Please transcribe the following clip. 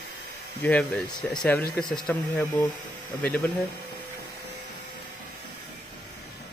जो है सेवरेज का सिस्टम जो है वो अवेलेबल है।